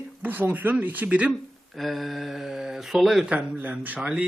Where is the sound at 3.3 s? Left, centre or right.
Right.